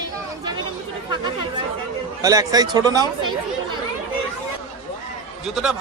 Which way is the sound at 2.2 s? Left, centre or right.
Centre.